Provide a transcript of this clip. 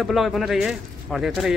Blog बने रहिए और देखते रहिए।